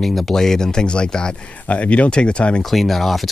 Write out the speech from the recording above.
The blade and things like that. If you don't take the time and clean that off, it's